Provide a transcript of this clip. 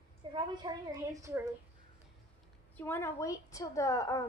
You're probably turning your hands too early. You want to wait till the